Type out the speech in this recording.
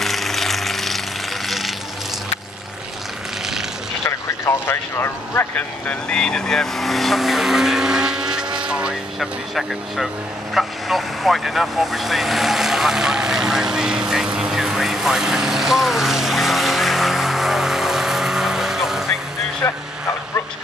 Just done a quick calculation. I reckon the lead at the airport is something over a minute, maybe 65, 70 seconds. So perhaps not quite enough, obviously. The lap time being around the 82, 85 seconds. Whoa, we got not the thing to do, sir. That was Brooks.